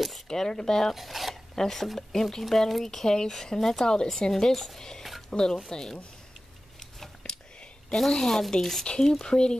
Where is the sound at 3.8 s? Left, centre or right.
Left.